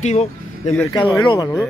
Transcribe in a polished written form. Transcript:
Del mercado del óvalo, ¿no?